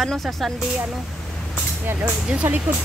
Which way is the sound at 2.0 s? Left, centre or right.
Centre.